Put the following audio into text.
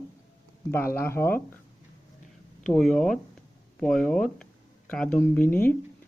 বালাহক, তৈয়দ, পয়দ, Kadambini.